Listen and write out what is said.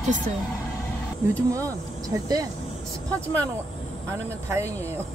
했어요. 요즘은 절대 습하지만 않으면 다행이에요.